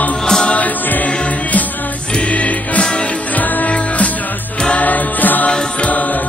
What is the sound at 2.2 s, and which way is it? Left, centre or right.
Music, left.